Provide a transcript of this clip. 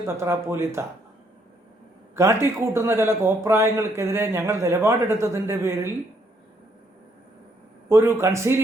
മെത്രാപ്പോലിത്ത കാട്ടിക്കൂട്ടുന്ന ചില കോപ്രായങ്ങൾക്കെതിരെ ഞങ്ങൾ നിലപാടെടുത്തതിന്റെ പേരിൽ ഒരു.